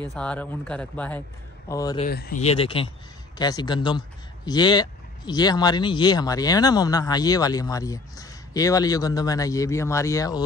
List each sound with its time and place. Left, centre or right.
0.1 s speech: centre
2.0 s speech: left
2.4 s speech: left